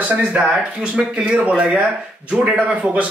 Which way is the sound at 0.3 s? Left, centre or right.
Right.